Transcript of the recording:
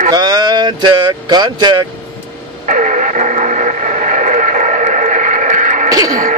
Contact, contact.